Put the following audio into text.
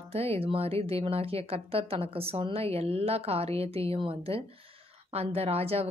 இது மாதிரி தேவனாகிய கர்த்தர் தனக்கு சொன்ன எல்லா காரியத்தையும் வந்து அந்த ராஜாவுக்கு.